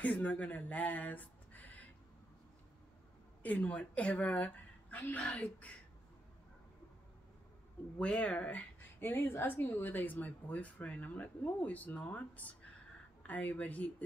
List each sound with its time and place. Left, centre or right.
0.0 s speech: centre
3.4 s speech: centre
8.0 s speech: centre